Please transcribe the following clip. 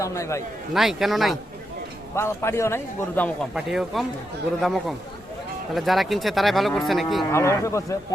দাম নাই ভাই। নাই কেন নাই? পাটিও নাই, গরুর দামও কম। পাটিও কম, গরুর দামও কম। তাহলে যারা কিনছে তারাই ভালো করছে নাকি? ভালো করছে।